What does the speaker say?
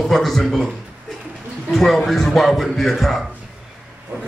Motherfuckers in blue. 12 reasons why I wouldn't be a cop.